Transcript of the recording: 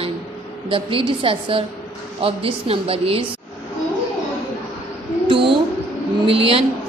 The predecessor of this number is 2 million.